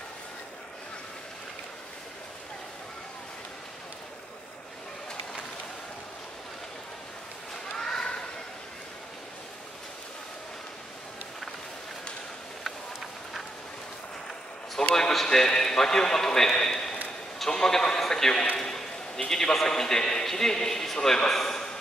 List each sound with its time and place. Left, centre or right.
7.7 s children playing: centre
12.6 s a sound: centre
15.0 s a man's voice: centre